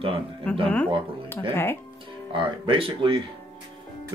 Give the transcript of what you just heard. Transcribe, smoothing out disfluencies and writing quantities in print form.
Done and done properly. Okay. All right. Basically,